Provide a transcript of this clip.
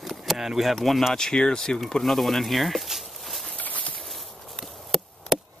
And we have one notch here. Let's see if we can put another one in here.